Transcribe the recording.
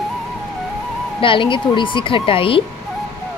डालेंगे थोड़ी सी खटाई।